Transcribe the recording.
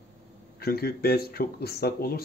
Çünkü bez çok ıslak olursa